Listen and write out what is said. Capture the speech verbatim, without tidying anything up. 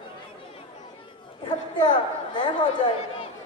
हत्या न हो जाए।